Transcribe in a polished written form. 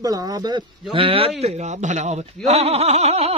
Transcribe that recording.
بڑا بے۔ ہے تیرا بھلا ہووے۔